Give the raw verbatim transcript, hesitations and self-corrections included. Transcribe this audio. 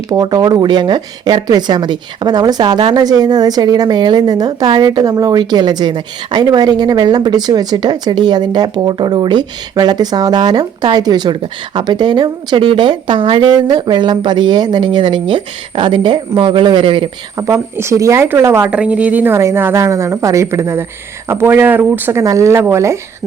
പോട്ടോടുകൂടി അങ്ങ് ഇറക്കി വെച്ചാൽ മതി. അപ്പോൾ നമ്മൾ സാധാരണ ചെയ്യുന്നത് ചെടിയുടെ മേളിൽ നിന്ന് താഴേട്ട് നമ്മൾ ഒഴിക്കുകയല്ല ചെയ്യുന്നത്. അതിന് പകരം ഇങ്ങനെ വെള്ളം പിടിച്ചു വെച്ചിട്ട് ചെടി അതിന്റെ പോട്ടോടുകൂടി വെള്ളത്തിൽ സാവധാനം താഴ്ത്തി വെച്ച് കൊടുക്കുക. അപ്പോഴത്തേനും ചെടിയുടെ താഴെ നിന്ന് വെള്ളം പതിയെ നനഞ്ഞ് നനഞ്ഞ് അതിന്റെ മുകൾ വരെ വരും. അപ്പം ശരിയായിട്ടുള്ള വാട്ടറിങ് രീതി എന്ന് പറയുന്നത് അതാണെന്നാണ് പറയപ്പെടുന്നത്. അപ്പോൾ റൂട്ട്സൊക്കെ നല്ല പോലെ.